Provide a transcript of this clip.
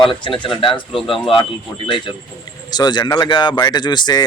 వాళ్ళకి చిన్న చిన్న డ్యాన్స్ ప్రోగ్రాంలు, ఆటల పోటీలు అవి జరుగుతుంది. సో జనరల్గా బయట చూస్తే